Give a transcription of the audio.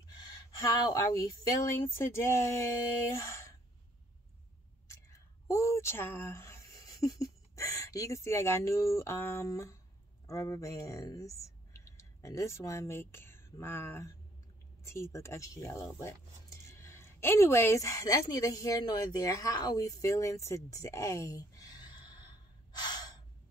How are we feeling today? Ooh, child. You can see I got new rubber bands, and this one make my teeth look extra yellow. But anyways, that's neither here nor there. How are we feeling today?